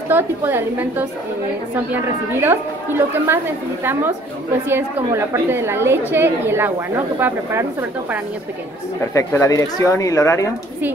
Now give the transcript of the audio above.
Todo tipo de alimentos son bien recibidos y lo que más necesitamos pues sí es como la parte de la leche y el agua, ¿no? Que pueda prepararse sobre todo para niños pequeños. Perfecto, ¿la dirección y el horario? Sí.